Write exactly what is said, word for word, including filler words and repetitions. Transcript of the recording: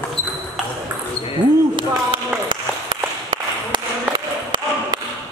Gut.